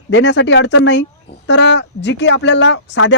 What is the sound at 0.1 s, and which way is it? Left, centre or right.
Speech, left.